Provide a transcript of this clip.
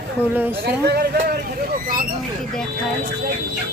ফুল হয়েছে, কি দেখায়।